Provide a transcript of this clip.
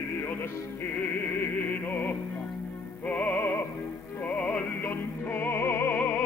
Mio destino va allontano.